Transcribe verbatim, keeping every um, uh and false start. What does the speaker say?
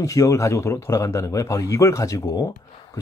기억을 가지고 돌아, 돌아간다는 거예요. 바로 이걸 가지고.